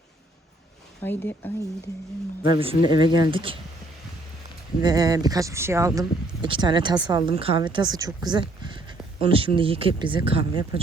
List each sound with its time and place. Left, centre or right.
1.0 s speech: centre
2.6 s speech: centre
4.8 s speech: centre